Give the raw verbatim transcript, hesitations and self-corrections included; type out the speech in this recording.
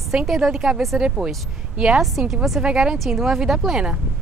Sem ter dor de cabeça depois. E é assim que você vai garantindo uma vida plena.